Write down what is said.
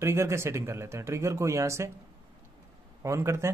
Trigger के setting कर लेते हैं। ट्रिगर को यहाँ से ऑन करते हैं।